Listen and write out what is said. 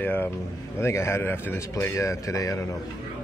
I think I had it after this plate, yeah, today, I don't know.